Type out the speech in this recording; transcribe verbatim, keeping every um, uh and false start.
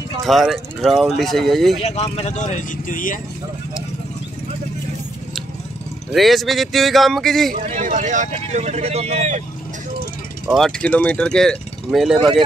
थार रावली सही है जी। गांव में तो दो रेस जीती हुई है, रेस भी जीती हुई गांव की जी। आठ किलोमीटर के मेले भगे।